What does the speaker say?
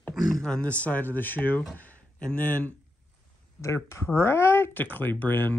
On this side of the shoe. And then they're practically brand